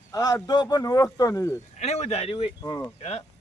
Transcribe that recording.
આ અડધો પણ ઓળખતો નહીં. એને વધાર્યું હોય. હા. હા.